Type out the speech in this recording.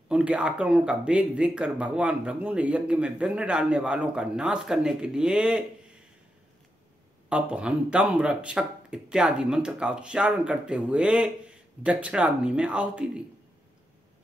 उनके आक्रमण का वेग देखकर भगवान भृगु ने यज्ञ में विघ्न डालने वालों का नाश करने के लिए अपहंतम रक्षक इत्यादि मंत्र का उच्चारण करते हुए दक्षिणाग्नि में आहुति दी।